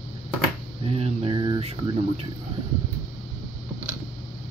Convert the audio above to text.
And there's screw number 2.